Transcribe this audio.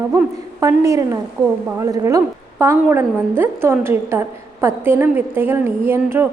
12 நற்கோ பாலர்களும் பாங்குடன் வந்து தோன்றிட்டார். பத்தெனும் வித்தைகள் நீயன்றோ.